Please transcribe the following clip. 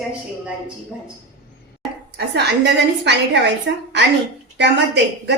शेंगांची भाजी. असं अंदाजानेच पाणी ठेवायचं आणि त्यामध्ये.